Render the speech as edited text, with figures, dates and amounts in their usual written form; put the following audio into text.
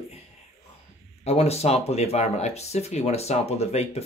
I want to sample the environment. I specifically want to sample the vapor